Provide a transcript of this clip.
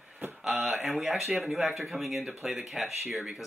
And we actually have a new actor coming in to play the cashier because